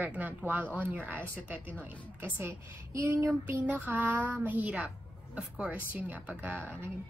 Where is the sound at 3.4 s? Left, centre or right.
Right.